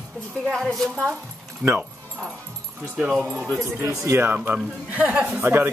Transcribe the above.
Did you figure out how to Zoom call? No. Oh. Just get all the little bits and pieces. Yeah, I got to.